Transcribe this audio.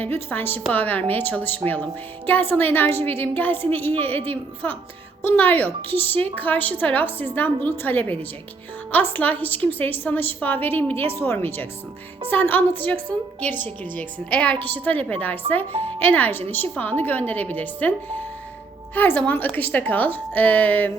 Lütfen şifa vermeye çalışmayalım. Gel sana enerji vereyim, gel seni iyi edeyim falan. Bunlar yok. Kişi, karşı taraf sizden bunu talep edecek. Asla hiç kimseye sana şifa vereyim mi diye sormayacaksın. Sen anlatacaksın, geri çekileceksin. Eğer kişi talep ederse enerjini, şifanı gönderebilirsin. Her zaman akışta kal.